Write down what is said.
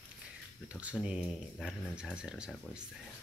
우리 덕순이 나르는 자세로 자고 있어요.